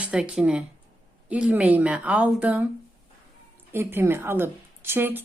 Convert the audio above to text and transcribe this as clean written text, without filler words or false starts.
Baştakini ilmeğime aldım. İpimi alıp çektim.